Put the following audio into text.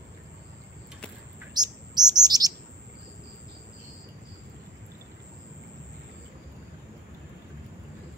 (no speech)